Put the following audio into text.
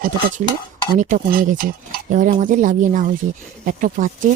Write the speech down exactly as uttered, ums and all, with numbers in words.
কতটা ছিল, অনেকটা কমে গেছে। এবারে আমাদের লাভিয়ে নেওয়া হয়েছে একটা পাত্রে।